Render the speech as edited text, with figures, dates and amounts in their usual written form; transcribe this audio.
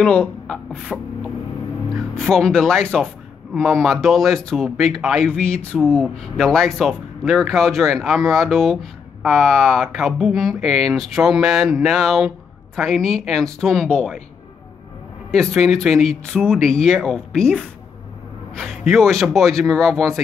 You know, from the likes of Mama Dollars to Big Ivy to the likes of Lyrical Joe and Amerado, Kaboom and Strongman, now Tinny and Stonebwoy. Is 2022 the year of beef? Yo, it's your boy Jimmy Rav once